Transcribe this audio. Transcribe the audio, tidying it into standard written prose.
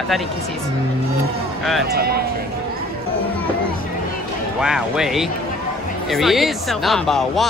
Daddy kisses. All right. Wow, here he is, number one.